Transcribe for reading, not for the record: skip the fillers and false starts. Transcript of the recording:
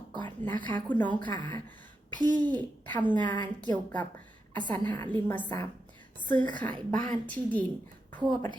ก่อนนะคะ คุณน้องขาพี่ทำงานเกี่ยวกับอสังหาริมทรัพย์ ซื้อขายบ้านที่ดินทั่วประเทศ